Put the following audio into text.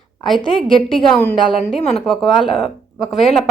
అయితే గట్టిగా ఉండాలండి. మనకు ఒకవేళ.